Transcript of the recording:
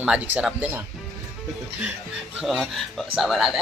Magic Sarap din ah. Sama natin.